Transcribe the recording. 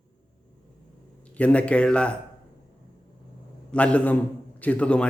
എന്നൊക്കെയുള്ള നല്ലതും ചീത്തതുമായ.